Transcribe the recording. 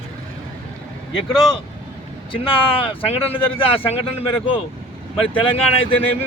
ఎక్కడో చిన్న సంఘటన జరిగితే ఆ సంఘటన మేరకు మరి తెలంగాణ అయితేనేమి,